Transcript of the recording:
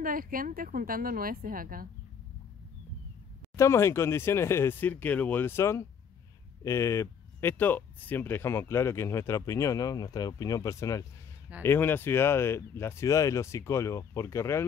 De gente juntando nueces acá. Estamos en condiciones de decir que el Bolsón, esto siempre dejamos claro que es nuestra opinión, ¿no? Nuestra opinión personal. Claro. Es una ciudad, la ciudad de los psicólogos, porque realmente.